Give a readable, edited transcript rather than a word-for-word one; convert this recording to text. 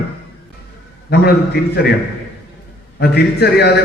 നമ്മളത് തിരിച്ചറിയണം. അത് തിരിച്ചറിയാതെ.